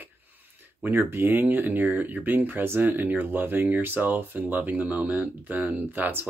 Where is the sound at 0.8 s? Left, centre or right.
Right.